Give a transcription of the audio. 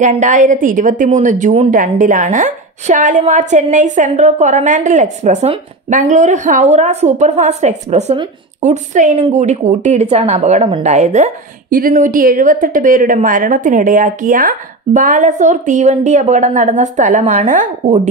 2023 June 2-ലാണ്. Shalimar Chennai central Coromandel എക്സ്പ്രസും Bengaluru Howrah superfast എക്സ്പ്രസും goods ട്രെയിനും കൂടി കൂട്ടിയിടിച്ചാണ് അപകടമുണ്ടായത്. 278 പേരുടെ മരണത്തിനിടയാക്കിയ ബാലസോർ തീവണ്ടി അപകടം നടന്ന സ്ഥലമാണ്.